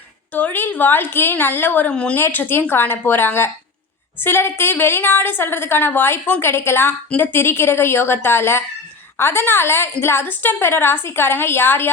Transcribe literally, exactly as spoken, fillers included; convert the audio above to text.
தொழில் வாழ்க்கையிலும் நல்ல ஒரு முன்னேற்றத்தையும் காண போகிறாங்க. சிலருக்கு வெளிநாடு செல்றதுக்கான வாய்ப்பும் கிடைக்கலாம் இந்த திரிகிரக யோகத்தால். அதனால் இதில் அதிர்ஷ்டம் பெற ராசிக்காரங்க யார்?